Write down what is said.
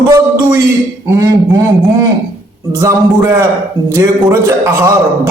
দুই জাম্বুরা যে করেছে আহার।